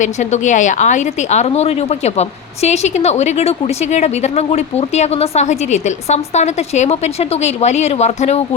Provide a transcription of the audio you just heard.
Pension തുകയായ 1600 രൂപയ്ക്കൊപ്പം ശേഷിക്കുന്ന ഒരു ഗഡു കുടിശ്ശികയുടെ വിതരണം കൂടി പൂർത്തിയാകുന്ന സാഹചര്യത്തിൽ സംസ്ഥാനത്ത് ക്ഷേമ പെൻഷൻ തുകയിൽ വലിയൊരു വർധനവ്.